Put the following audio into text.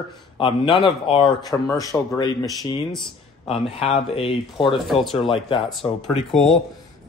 None of our commercial grade machines have a portafilter like that. So pretty cool.